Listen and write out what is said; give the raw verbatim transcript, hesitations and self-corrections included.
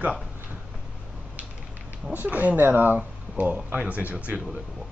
か。面白くねえんだよな、ここ。愛の選手が強いところだよ、ここ。